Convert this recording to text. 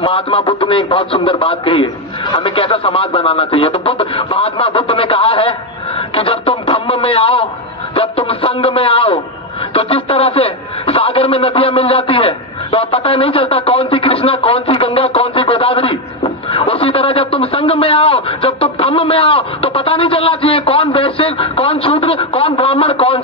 महात्मा बुद्ध ने एक बहुत सुंदर बात कही है, हमें कैसा समाज बनाना चाहिए। तो महात्मा बुद्ध ने कहा है कि जब तुम धम्म में आओ, जब तुम संघ में आओ, तो जिस तरह से सागर में नदियां मिल जाती है तो पता नहीं चलता कौन सी कृष्णा, कौन सी गंगा, कौन सी गोदावरी, उसी तरह जब तुम संघ में आओ, जब तुम धम्म में आओ, तो पता नहीं चलना चाहिए कौन वैश्य, कौन शूद्र, कौन ब्राह्मण, कौन।